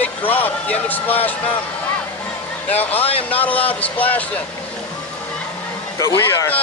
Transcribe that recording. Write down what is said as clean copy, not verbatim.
Big drop at the end of Splash Mountain. Now, I am not allowed to splash them. But we are.